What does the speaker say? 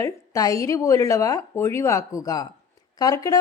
തൈര് പോലുള്ളവ ഒഴിവാക്കുക. കർക്കിടക.